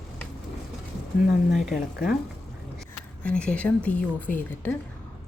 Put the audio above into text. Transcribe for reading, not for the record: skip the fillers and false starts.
നന്നായിട്ട് ഇളക്കുക. അതിനുശേഷം തീ ഓഫ് ചെയ്തിട്ട്.